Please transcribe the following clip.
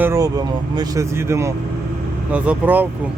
Робимо? Ми зараз їдемо на заправку.